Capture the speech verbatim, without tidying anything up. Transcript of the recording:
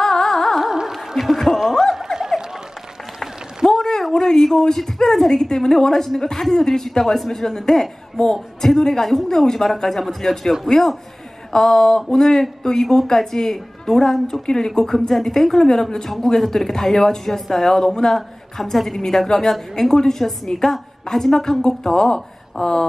요거. 뭐 오늘, 오늘 이곳이 특별한 자리이기 때문에 원하시는 걸 다 들려드릴 수 있다고 말씀을 드렸는데, 뭐 제 노래가 아닌 홍도야 오지 마라까지 한번 들려드렸고요. 어, 오늘 또 이곳까지 노란 조끼를 입고 금잔디 팬클럽 여러분들 전국에서 또 이렇게 달려와 주셨어요. 너무나 감사드립니다. 그러면 앵콜도 주셨으니까 마지막 한 곡 더, 어,